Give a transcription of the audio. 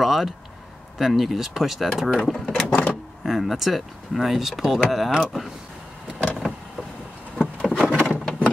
Rod, then you can just push that through, and that's it. Now you just pull that out.